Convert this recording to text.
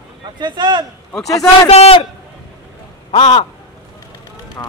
Akshay sir, Akshay sir, हाँ हाँ।